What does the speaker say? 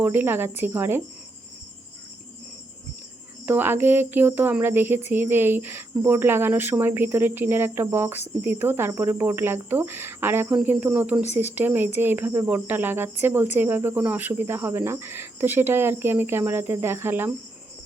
বোর্ডই লাগাচ্ছি ঘরে। তো আগে কী হতো, আমরা দেখেছি যে এই বোর্ড লাগানোর সময় ভিতরে টিনের একটা বক্স দিত, তারপরে বোর্ড লাগতো। আর এখন কিন্তু নতুন সিস্টেম, এই যে এইভাবে বোর্ডটা লাগাচ্ছে, বলছে এইভাবে কোনো অসুবিধা হবে না। তো সেটাই আর কি আমি ক্যামেরাতে দেখালাম।